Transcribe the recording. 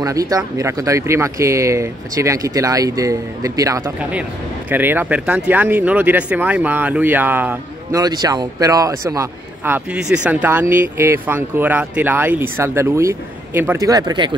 Una vita, mi raccontavi prima che facevi anche i telai del pirata. Carrera. Carrera per tanti anni, non lo direste mai, ma lui ha, non lo diciamo, però insomma ha più di 60 anni e fa ancora telai, li salda lui. E in particolare perché